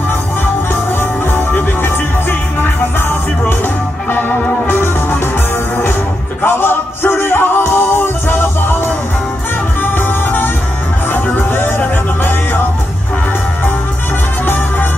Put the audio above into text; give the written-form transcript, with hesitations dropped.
If they catch you cheating, that was all she wrote. To call up Trudy on the telephone. Send her a letter in the mail.